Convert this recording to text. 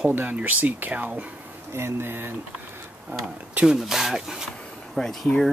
Hold down your seat cowl, and then two in the back right here.